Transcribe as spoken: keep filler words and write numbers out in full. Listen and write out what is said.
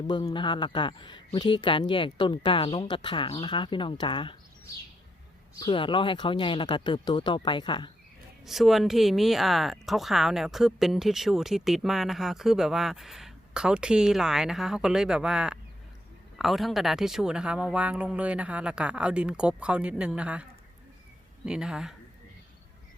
เบิ่งนะคะแล้วก็วิธีการแยกต้นกล้าลงกระถางนะคะ พี่น้องจ๋า เพื่อรอให้เขาใหญ่แล้วก็เติบโตต่อไปค่ะ ส่วนที่มีอ่าขาวๆเนี่ยคือเป็นทิชชู่ที่ติดมานะคะ คือแบบว่า เขาทีหลายนะคะเขาก็เลยแบบว่า เอาทั้งกระดาษทิชชู่นะคะ มาวางลงเลยนะคะ แล้วก็เอาดินกบเขานิดนึงนะคะ นี่นะคะ